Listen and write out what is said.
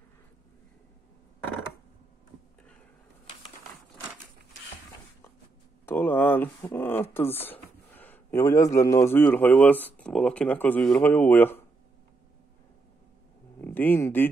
Talán, hát ez... Ja, hogy ez lenne az űrhajó, ez valakinek az űrhajója. Din.